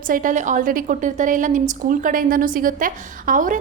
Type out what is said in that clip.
ವೆಬ್ಸೈಟಲ್ಲಿ ಆಲ್ರೆಡಿ ಕೊಟ್ಟಿರ್ತಾರೆ, ಇಲ್ಲ ನಿಮ್ಮ ಸ್ಕೂಲ್ ಕಡೆಯಿಂದನೂ ಸಿಗುತ್ತೆ. ಅವರೇ.